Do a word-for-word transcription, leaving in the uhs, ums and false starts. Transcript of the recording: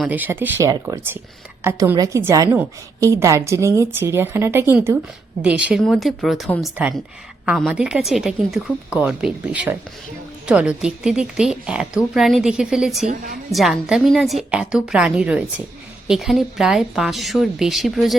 তোমাদের সাথে শেয়ার করছি। আর তোমরা কি জানো, এই দার্জিলিংয়ের চিড়িয়াখানাটা কিন্তু দেশের মধ্যে প্রথম স্থান। আমাদের কাছে এটা কিন্তু খুব গর্বের বিষয়। চলো, দেখতে দেখতে এত প্রাণী দেখে ফেলেছি, জানতামই না যে এত প্রাণী রয়েছে এখানে। প্রায় পাঁচশোর বেশি প্রজাতি।